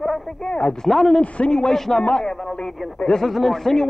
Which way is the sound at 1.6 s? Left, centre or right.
Centre.